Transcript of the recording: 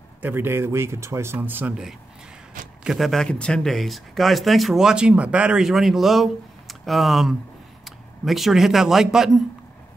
Every day of the week and twice on Sunday. Get that back in 10 days. Guys, thanks for watching. My battery's running low. Make sure to hit that like button.